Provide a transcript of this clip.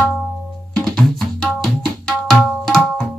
(no speech)